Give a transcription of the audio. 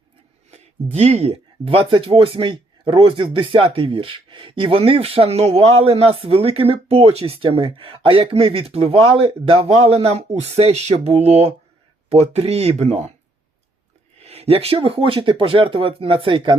Дії, 28 розділ, 10 вірш. І вони вшанували нас великими почестями, а як ми відпливали, давали нам усе, що було потрібно. Якщо ви хочете пожертвувати на цей канал,